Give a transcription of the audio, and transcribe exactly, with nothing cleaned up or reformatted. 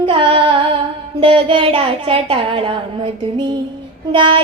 दगडाच्या टाळामधुनी गाय.